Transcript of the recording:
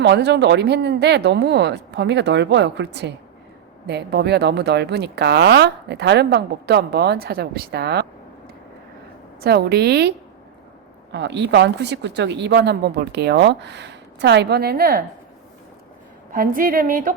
어느 정도 어림했는데 너무 범위가 넓어요. 그렇지? 네, 범위가 너무 넓으니까 네, 다른 방법도 한번 찾아봅시다. 자, 우리 2번, 99쪽 2번 한번 볼게요. 자, 이번에는 반지름이